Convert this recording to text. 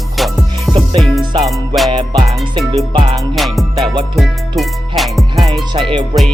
คน Something somewhere บางสิ่งหรือบางแห่ง แต่ว่าทุกทุกแห่งให้ใช้ every.